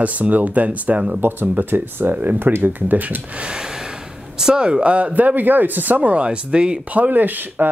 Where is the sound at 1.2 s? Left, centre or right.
Right.